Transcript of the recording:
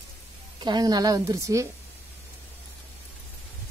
கிழங்கு நல்லா வந்துருச்சு.